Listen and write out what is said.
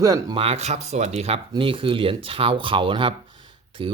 พื่อนมาครับสวัสดีครับ นี่คือเหรียญชาวเขานะครับ ถือ